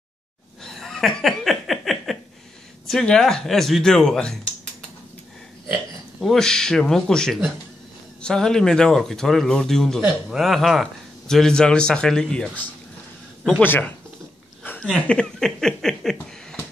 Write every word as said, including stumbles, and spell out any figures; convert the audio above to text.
ციგა, ეს ვიდეოა. უშ, მოკუშილა. სახელი მე დავარქვი, თორე ლორდი უნდოდა. აჰა, ძველი ძაღლის სახელი კი აქვს. მოკუშა.